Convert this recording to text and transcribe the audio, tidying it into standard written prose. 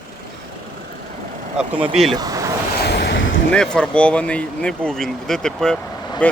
Автомобіль не фарбований, не був він в ДТП.